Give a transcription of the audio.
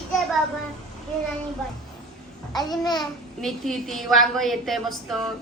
बाबा. मेथी ती वांग येतंय मस्त.